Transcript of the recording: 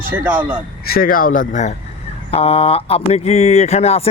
শেখ আওলাদ। শেখ আওলাদ ভাইয়া, আপনি কি এখানে আছেন?